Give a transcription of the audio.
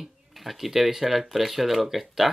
Aquí te dice el precio de lo que está.